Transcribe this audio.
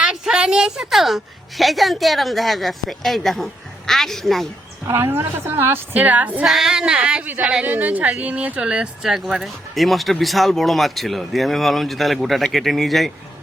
আঁশ ছাড়া নিয়ে এসে তো সেই জন্য তো এরম দেখা যাচ্ছে। এই দেখো আঁশ নাই। আর আমি মনে করছিলাম আসছে। এর না, না, আঁশ ছাড়া নিয়ে ছাড়িয়ে নিয়ে চলে এসছে একবারে। এই মাছটা বিশাল বড় মাছ ছিল, দিয়ে আমি ভাবলাম যে তাহলে গোটাটা কেটে নিয়ে যাই।